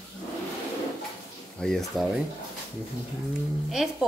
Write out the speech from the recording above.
Ahí está, ¿ven? Es